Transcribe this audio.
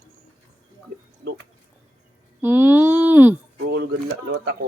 Puro gad liwat ako.